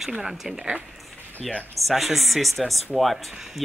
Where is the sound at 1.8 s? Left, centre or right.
Centre.